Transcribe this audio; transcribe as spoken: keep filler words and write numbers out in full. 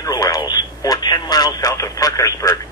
Wells, or ten miles south of Parkersburg.